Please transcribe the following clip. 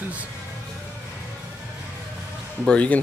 Bro, you can.